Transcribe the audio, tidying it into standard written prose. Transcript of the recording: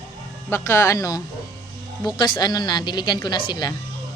Baka ano, bukas ano na, diligan ko na sila.